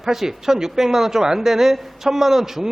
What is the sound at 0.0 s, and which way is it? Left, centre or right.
A man's voice, centre.